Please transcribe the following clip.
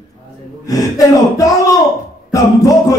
El octavo tampoco.